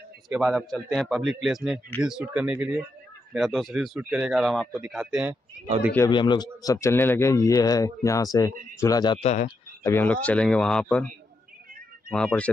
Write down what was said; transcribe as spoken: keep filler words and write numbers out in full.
उसके बाद अब चलते हैं पब्लिक प्लेस में रील शूट करने के लिए। मेरा दोस्त रील शूट करेगा और हम आपको दिखाते हैं। और देखिए अभी हम लोग सब चलने लगे। ये है यहाँ से झूला जाता है। अभी हम लोग चलेंगे वहाँ पर, वहाँ पर चल।